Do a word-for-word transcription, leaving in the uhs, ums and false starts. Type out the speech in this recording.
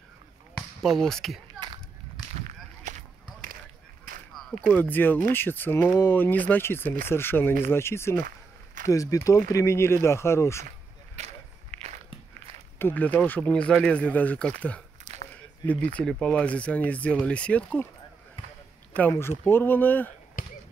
Полоски. Ну, кое-где лущится, но незначительно, совершенно незначительно. То есть бетон применили, да, хороший. Тут для того, чтобы не залезли даже как-то любители полазить, они сделали сетку. Там уже порванная.